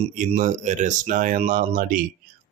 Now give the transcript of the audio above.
ഇന്ന് രസ്ന എന്ന നടി.